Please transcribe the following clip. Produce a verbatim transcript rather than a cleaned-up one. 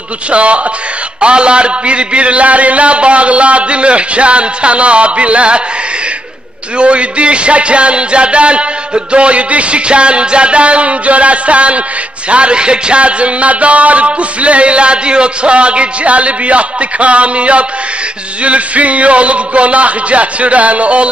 Duçar. Alar birbirlerine bağladı möhkəm tənabilə. Doydu şəkəncədən, doydu şikəncədən görəsən çərxi kəzmədar qufl eylədi otağı, gəlib yatdı kamiyab. Zülfün yolub qonaq gətirən.